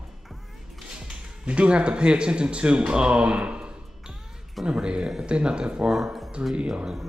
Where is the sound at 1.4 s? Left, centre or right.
Right.